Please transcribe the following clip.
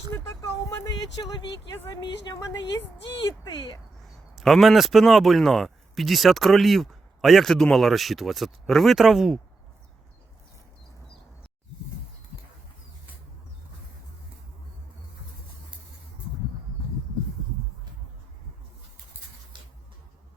Не така, у мене є чоловік, я заміжня, у мене є діти. А в мене спина больна, 50 кролів. А як ти думала розчитуватися? Рви траву.